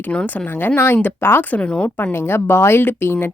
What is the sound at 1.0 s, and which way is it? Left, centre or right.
Speech, left.